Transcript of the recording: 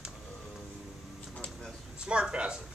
Smart Fastener.